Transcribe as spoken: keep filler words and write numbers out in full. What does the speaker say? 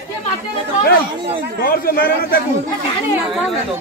Torch ମାରନା ତାକୁ।